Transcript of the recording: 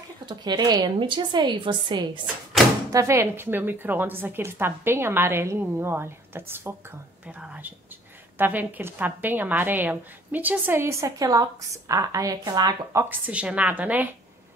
O que que eu tô querendo? Me diz aí, vocês. Tá vendo que meu micro-ondas aqui, ele tá bem amarelinho? Olha, tá desfocando. Pera lá, gente. Tá vendo que ele tá bem amarelo? Me diz aí se aquela água oxigenada, né?